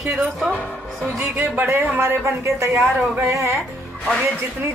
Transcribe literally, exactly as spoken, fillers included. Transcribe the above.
देखिए दोस्तों, सूजी के बड़े हमारे बनके तैयार हो गए हैं और ये जितनी।